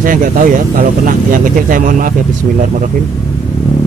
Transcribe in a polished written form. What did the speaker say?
Saya nggak tahu ya, kalau kena yang kecil saya mohon maaf ya. Bismillahirrahmanirrahim.